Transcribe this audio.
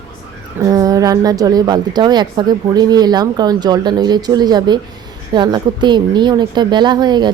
রান্নার জলের বালতিটাও এক ফাঁকে ভরে নিয়ে এলাম, কারণ জলটা নইলে চলে যাবে। রান্না করতে এমনিই অনেকটা বেলা হয়ে গেছে।